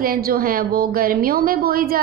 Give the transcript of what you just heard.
जो हैं वो गर्मियों में बोई जाती।